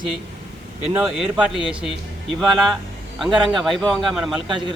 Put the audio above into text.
ఎన్నో ఏర్పాట్లు చేసి ఇవాళ అంగరంగ వైభవంగా మన మల్కాజ్గిరి.